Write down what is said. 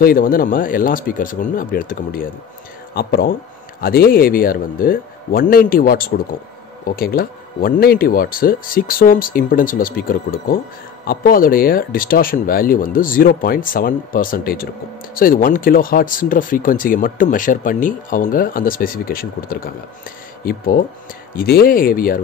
So இதை வந்து நம்ம எல்லா ஸ்பீக்கர்ஸுக்கும் அப்படி எடுத்துக்க முடியாது. அப்புறம் அதே ஏவிஆர் வந்து 190 வாட்ஸ் கொடுக்கும். ஓகேங்களா? 190 watts 6 ohms impedance உள்ள ஸ்பீக்கர் கொடுக்கும். அப்போது அதோடைய டிஸ்டார்ஷன் வேல்யூ வந்து 0.7% இருக்கும். ஸோ இது 1 கிலோ ஹார்ட்ஸ்ன்ற ஃப்ரீக்வன்சியை மட்டும் மெஷர் பண்ணி அவங்க அந்த ஸ்பெசிஃபிகேஷன் கொடுத்துருக்காங்க. இப்போது இதே ஏவிஆர்.